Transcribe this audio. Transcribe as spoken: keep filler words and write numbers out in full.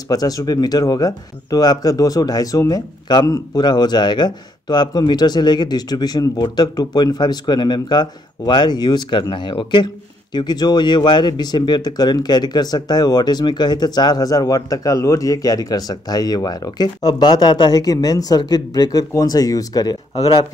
पचास रुपये मीटर होगा, तो आपका दो सौ ढाई सौ में काम पूरा हो जाएगा। तो आपको मीटर से लेके डिस्ट्रीब्यूशन बोर्ड तक two point five square M M का वायर यूज़ करना है। ओके, क्योंकि जो ये वायर है बीस एम्पियर तक करंट कैरी कर सकता है, वाटेज में कहे तो चार हज़ार वाट तक का लोड ये कैरी कर सकता है ये वायर। ओके, अब बात आता है कि main circuit breaker कौन सा यूज़ करें। अगर आप।